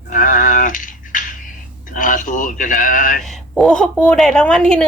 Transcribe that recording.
สาธุจะได้ ปู่ได้รางวัลที่